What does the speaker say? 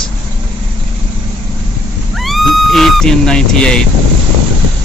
1898.